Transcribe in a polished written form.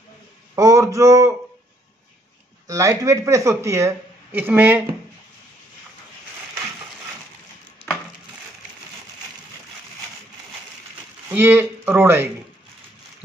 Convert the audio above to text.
और जो light weight press होती है इसमें ये रोड आएगी।